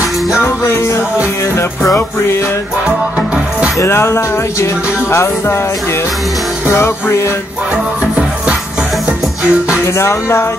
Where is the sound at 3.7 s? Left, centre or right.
Left.